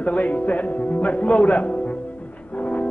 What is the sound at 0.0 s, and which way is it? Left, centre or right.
Music, left.